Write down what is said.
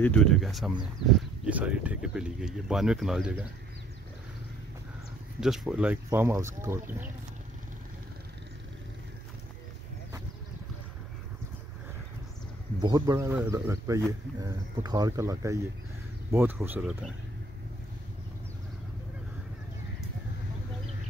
ये जो जगह है सामने, ये सारी ठेके पे ली गई है, 92 कनाल जगह है, just like farm house के तौर पे। बहुत बड़ा रकबा ये, पठार का इलाका है, ये बहुत खूबसूरत है।